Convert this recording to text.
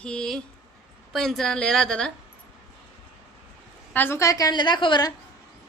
ही पैंजण आणले राधाला. अजून काय काय आणले दाखव बरं.